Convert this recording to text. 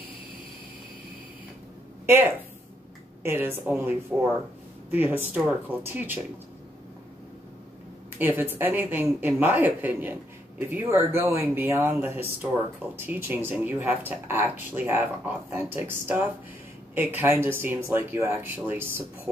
If it is only for the historical teachings. If it's anything, in my opinion, if you are going beyond the historical teachings and you have to actually have authentic stuff, it kind of seems like you actually support.